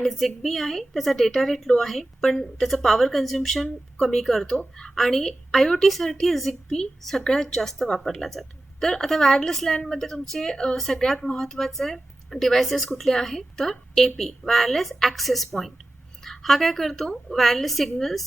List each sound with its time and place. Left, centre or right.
0.0 s a woman's voice: centre